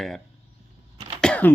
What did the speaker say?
8